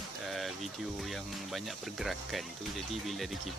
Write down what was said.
Video yang banyak pergerakan tu. Jadi bila ada